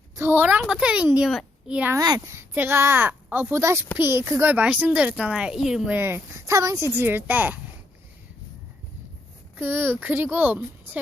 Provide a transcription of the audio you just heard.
저랑 코테리님이랑은 제가 보다시피 그걸 말씀드렸잖아요. 이름을 삼행시 지을 때. 그리고.